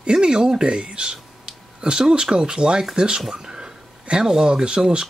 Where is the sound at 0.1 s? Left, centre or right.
Right.